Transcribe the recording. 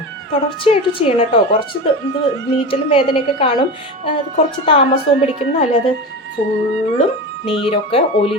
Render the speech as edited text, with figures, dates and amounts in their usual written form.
തുടർച്ചയായിട്ട് ചെയ്യണം കേട്ടോ. കുറച്ച് ഇത് നീറ്റലും വേദനയൊക്കെ കാണും, കുറച്ച് താമസവും പിടിക്കും. എന്നാലും അത് ഫുള്ളും നീരൊക്കെ.